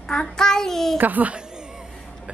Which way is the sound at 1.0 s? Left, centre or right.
Right.